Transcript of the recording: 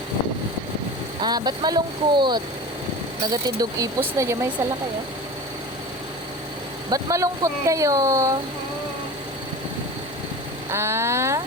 Ah, ba't malungkot? Nagatidog ipos na dyan, may sala kayo. Ba't malungkot kayo? Ah?